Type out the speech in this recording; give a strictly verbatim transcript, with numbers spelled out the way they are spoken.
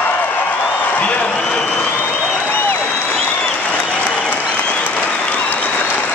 The Advocates.